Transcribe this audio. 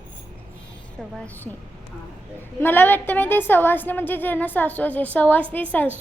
सवासणी. मला वाटतं माहिती, सवासणी म्हणजे ज्यांना सासू असेल, सवासणी सासू.